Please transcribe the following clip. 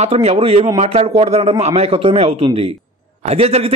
మాత్రం ఎవరూ ఏమీ మాట్లాడకూడదనడం అమాయకత్వమే అవుతుంది. అదే జరిగితే.